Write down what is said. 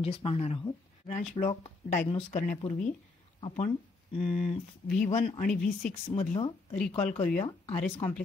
Changes पाहणार आहोत. Branch block diagnose करण्यापूर्वी आपण V1 आणि V6मधलं रिकॉल करूया. RS complex.